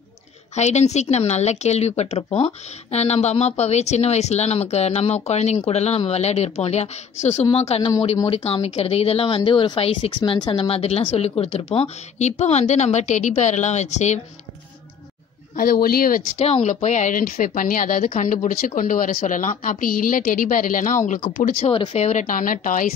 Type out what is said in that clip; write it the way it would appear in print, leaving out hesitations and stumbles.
Height and seek நம்ம நல்லா கேள்விப்பட்டிருப்போம். நம்ம அம்மா அப்பாவே சின்ன வயசுலாம் நமக்கு நம்ம குழந்தைங்க கூடலாம் நம்ம விளையாடி இருப்போம் இல்லையா? ஸோ சும்மா கண்ணை மூடி மூடி காமிக்கிறது, இதெல்லாம் வந்து ஒரு 5-6 மந்த்ஸ் அந்த மாதிரிலாம் சொல்லி கொடுத்துருப்போம். இப்போ வந்து நம்ம டெடி பேரெல்லாம் வச்சு அதை ஒளிய வச்சுட்டு அவங்கள போய் ஐடென்டிஃபை பண்ணி, அதாவது கண்டுபிடிச்சி கொண்டு வர சொல்லலாம். அப்படி இல்லை டெடி பேர் இல்லைன்னா அவங்களுக்கு பிடிச்ச ஒரு ஃபேவரட்டான டாய்ஸ்.